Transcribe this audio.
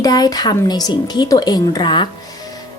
ได้ทำในสิ่งที่ตัวเองรัก